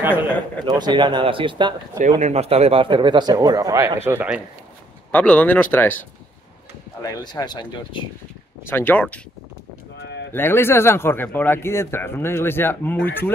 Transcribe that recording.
Luego se irán a la siesta, se unen más tarde para las cervezas seguro. Joder, eso también. Pablo, ¿dónde nos traes? A la iglesia de San George. San George. La iglesia de San Jorge, por aquí detrás, una iglesia muy chula.